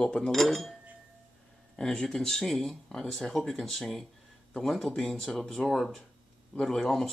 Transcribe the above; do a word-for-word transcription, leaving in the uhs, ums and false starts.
Open the lid, and as you can see, or at least I hope you can see, the lentil beans have absorbed literally almost